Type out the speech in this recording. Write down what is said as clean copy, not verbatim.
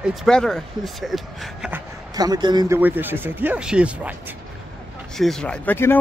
It's better, he said, come again in the winter. She said, yeah, she is right. She is right. But you know